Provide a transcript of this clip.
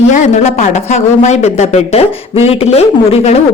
എന്നുള്ള പാഠഭാഗവുമായി ബന്ധപ്പെട്ട് വീട്ടിലെ മുറികളും